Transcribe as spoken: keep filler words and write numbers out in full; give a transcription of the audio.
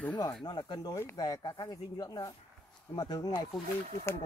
Đúng rồi, nó là cân đối về các các cái dinh dưỡng đó. Nhưng mà từ cái ngày phun cái, cái phân.